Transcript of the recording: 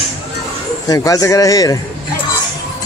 ¿En cuál te quieres ir?